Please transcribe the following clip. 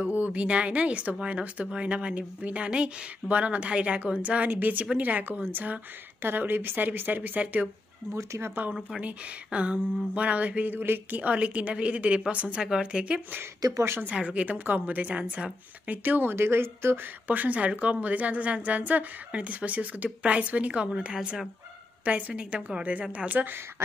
ऊ बिना होइन, यस्तो भएन उस्तो भएन भन्ने बिना नै बनाउन थालिरहेको हुन्छ अनि बेची पनि रहेको हुन्छ। तर उसले बिस्तारै बिस्तारै बिस्तारै त्यो मूर्तिमा पाउनुपर्ने बनाउँदाखेरि उसले कि अरूले किन्दाखेरि यति धेरै प्रशंसा गर्थे कि त्यो प्रशंसाहरू एकदम कम हुँदै जान्छ। अनि त्यो हुँदै गए त्यो प्रशंसाहरू कम हुँदै जान्छ जान्छ जान्छ, अनि त्यसपछि उसको त्यो प्राइस पनि कम हुन थाल्छ, प्राइस पनि एकदम घट्दै जान थाल्छ।